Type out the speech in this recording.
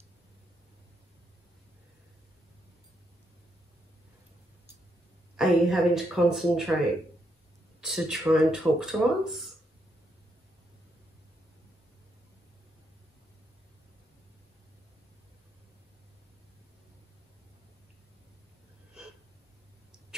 Are you having to concentrate to try and talk to us?